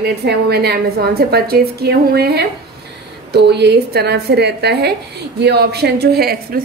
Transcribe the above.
Magnets हैं वो मैंने अमेज़न से परचेज़ किए हुए हैं। तो ये इस तरह से रहता है। ये ऑप्शन जो है एक्सप्रेस।